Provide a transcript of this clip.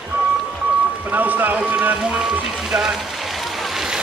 Van Elst daar ook een mooie positie daar.